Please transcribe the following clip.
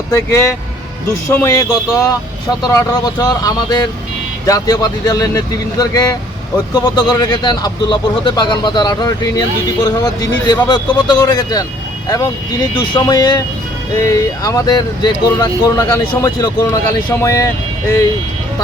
থেকে দুঃসময়ে গত 17-18 বছর আমাদের জাতীয়তাবাদী দলের নেতৃবৃন্দদেরকে ঐক্যবদ্ধ করে রেখেছেন। আবদুল্লাপুর হতে বাগানবাজার 18টি ইউনিয়ন দুটি পৌরসভা যিনি যেভাবে ঐক্যবদ্ধ করে রেখেছেন এবং যিনি দুঃসময়ে এই আমাদের যে করোনাকালীন সময় ছিল, করোনাকালীন সময়ে এই।